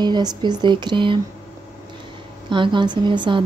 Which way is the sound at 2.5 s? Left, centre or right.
Centre.